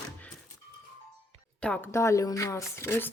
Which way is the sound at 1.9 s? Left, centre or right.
Left.